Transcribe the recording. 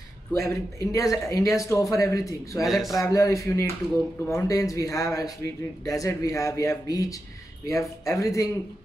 To every India's to offer everything. So as a traveler, if you need to go to mountains, we have. If we need desert, we have. We have beach, we have everything.